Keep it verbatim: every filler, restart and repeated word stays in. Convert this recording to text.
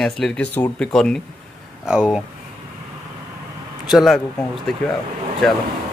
ଆସିଲି କି ସୁଟ୍ ବି କରିନି। ଆଉ ଚାଲ, ଆଗକୁ କ'ଣ ହେଉଛି ଦେଖିବା। ଆଉ ଚାଲ।